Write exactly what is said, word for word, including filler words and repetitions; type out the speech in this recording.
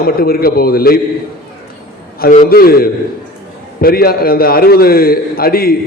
மட்டும் இருக்க போவதில்லை. அது வந்து பெரிய அந்த அறுபது அடி.